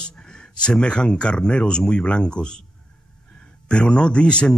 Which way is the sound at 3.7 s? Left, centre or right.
Left.